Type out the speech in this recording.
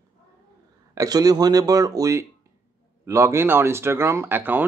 Actually, whenever we log in our Instagram account,